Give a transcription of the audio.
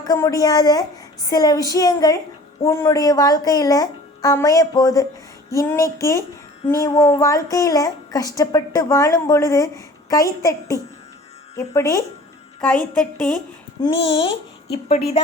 முடியாத சில விஷயங்கள் உன்னுடைய வாழ்க்கையில் அமைய போகுது. இன்னைக்கு நீ உன் வாழ்க்கையில் கஷ்டப்பட்டு வாழும் பொழுது கைத்தட்டி, எப்படி கைத்தட்டி நீ இப்படி தான்.